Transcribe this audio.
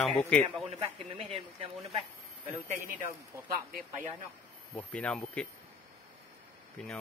Bukit. Baru nebas, memeh dia pinang baru nebas. Kalau hutan jenis dah rosak dia payah nak. Buah pinang bukit. Pinang.